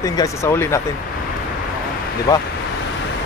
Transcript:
Guys, isauli natin. Di ba?